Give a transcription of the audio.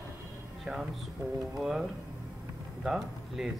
Jumps over the ledge.